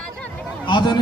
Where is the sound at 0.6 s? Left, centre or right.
Left.